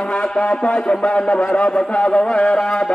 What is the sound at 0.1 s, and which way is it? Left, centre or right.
A man's voice, left.